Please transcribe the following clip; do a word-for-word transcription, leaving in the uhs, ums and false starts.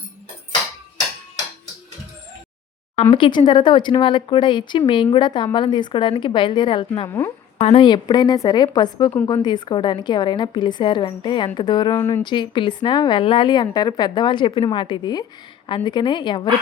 అమ్మకి ఇచ్చిన తర్వాత వచ్చిన వాళ్ళకి కూడా ఇచ్చి మేము కూడా తాంబూలం తీసుకోవడానికి బయలుదేరి వెళ్తున్నాము. మనం ఎప్పుడైనా సరే పసుపు కుంకుమ తీసుకోవడానికి ఎవరైనా పిలిచారు అంటే ఎంత దూరం నుంచి పిలిచినా వెళ్ళాలి అంటారు పెద్దవాళ్ళు చెప్పిన మాట ఇది. అందుకనే ఎవరు.